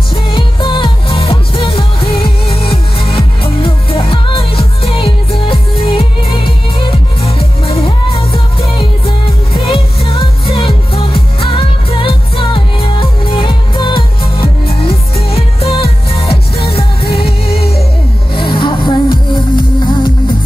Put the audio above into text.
Schweben. Ich bin Marie und nur für euch ist dieses Lied. Leg mein Herz auf diesen Beat und sing vom Abenteuerleben. Will alles geben, ich bin Marie, hab mein Leben lang.